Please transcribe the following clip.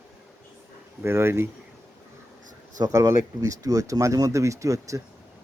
বেরোয়নি। সকালবেলা একটু বৃষ্টি হচ্ছে, মাঝে মধ্যে বৃষ্টি হচ্ছে।